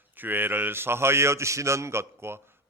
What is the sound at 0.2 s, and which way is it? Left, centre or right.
A man's voice, right.